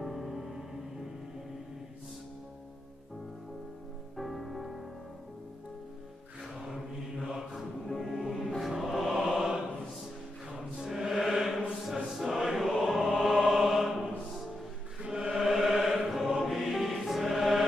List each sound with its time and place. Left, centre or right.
0.0 s music: centre
4.2 s music: centre
6.7 s music: centre
10.8 s mantra: centre
11.8 s chant: centre
13.1 s mantra: centre
15.0 s music: right
15.2 s music: centre